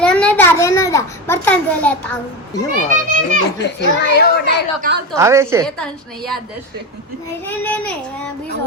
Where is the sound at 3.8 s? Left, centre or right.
Left.